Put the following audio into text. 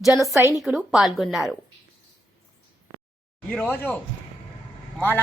జన సైనికులు పాల్గొన్నారు. ఈరోజు మా.